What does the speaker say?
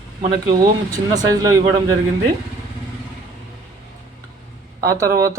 మనకి ఓం చిన్న సైజులో ఇవ్వడం జరిగింది. ఆ తర్వాత.